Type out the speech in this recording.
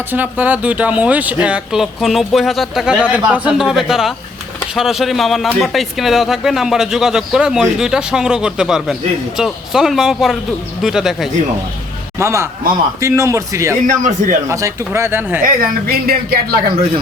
পাচ্ছেন আপনারা দুইটা মহিষ 1,90,000 টাকা। যাদের পছন্দ হবে তারা সরাসরি মামার নাম্বারটা স্ক্রিনে দেওয়া থাকবে, নাম্বারে যোগাযোগ করে মহিষ দুইটা সংগ্রহ করতে পারবেন। চলেন মামা, পরের দুইটা দেখাই। জি মামা। মামা, মামা। 3 নম্বর সিরিয়াল। 3 নম্বর সিরিয়াল। আচ্ছা, একটু ঘুরায় দেন। হ্যাঁ। এই জানেন, ইন্ডিয়ান ক্যাট লাগান রয়েছে।